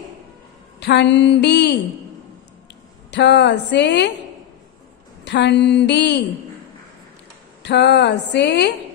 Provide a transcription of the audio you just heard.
ठंडी, ठ से ठंडी, ठ से।